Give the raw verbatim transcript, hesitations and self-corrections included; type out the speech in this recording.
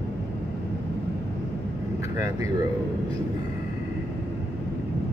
And crappy roads.